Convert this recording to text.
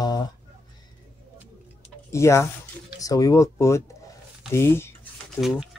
Yeah, so we will put the two.